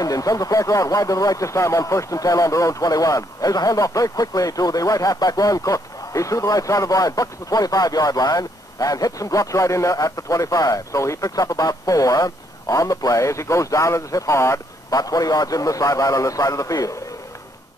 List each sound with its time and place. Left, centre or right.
0.0 s speech: left
15.0 s speech: left